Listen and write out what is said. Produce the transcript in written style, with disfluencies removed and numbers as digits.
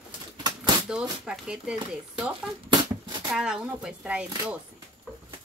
Dos paquetes de sopa. Cada uno pues trae 12.